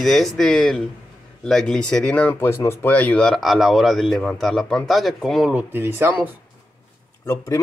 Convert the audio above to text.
La glicerina pues nos puede ayudar a la hora de levantar la pantalla. ¿Cómo lo utilizamos? Lo primero